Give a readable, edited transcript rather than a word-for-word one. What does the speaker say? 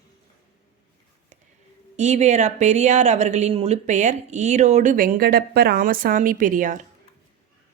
ஈ.வெ.ரா. பெரியார் அவர்களின் முழுப்பெயர் ஈரோடு வெங்கடப்ப ராமசாமி பெரியார்.